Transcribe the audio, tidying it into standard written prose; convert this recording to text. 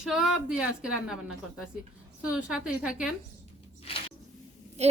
সব দিয়ে আজকে রান্না বান্না করতেছি, তো সাথেই থাকেন।